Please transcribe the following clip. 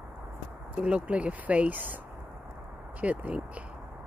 It looked like a face. You think.